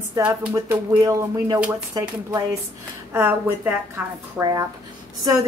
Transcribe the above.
Stuff, and with the wheel, and we know what's taking place with that kind of crap. So.